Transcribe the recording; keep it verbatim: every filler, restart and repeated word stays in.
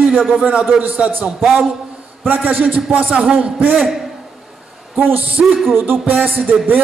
Governador do Estado de São Paulo, para que a gente possa romper com o ciclo do P S D B.